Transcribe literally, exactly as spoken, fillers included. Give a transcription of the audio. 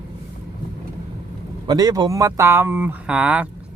วันนี้ผมมาตามหา